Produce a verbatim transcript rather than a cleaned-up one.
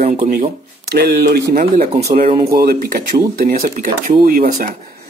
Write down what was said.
Conmigo. El original de la consola era un juego de Pikachu. Tenías a Pikachu, ibas a